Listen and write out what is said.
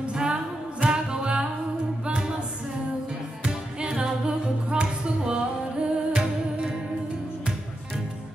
Sometimes I go out by myself and I look across the water.